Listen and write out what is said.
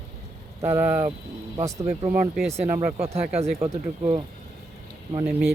তারা বাস্তবে প্রমাণ পেয়েছেন আমরা কথা কাজে কতটুকু মানে মিল।